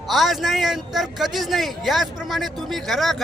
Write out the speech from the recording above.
आज नाही तर कधीच नाही. याचप्रमाणे तुम्ही घरा.